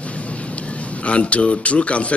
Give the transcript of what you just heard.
And to through.